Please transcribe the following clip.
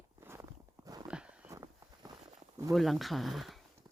บนหลังคา